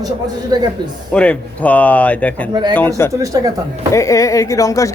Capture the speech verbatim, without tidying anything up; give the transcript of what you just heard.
দুশো পঁচাশি টাকা পিস। ওরে ভাই, দেখেন। আপনার এগারোশো চমৎকার। চল্লিশ টাকা থান। এ এ- এ কি রং?